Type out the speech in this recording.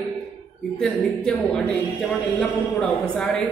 నిత్యము అంటే నిత్యం అంటే ఎల్లప్పుడూ కూడా ఒకసారి.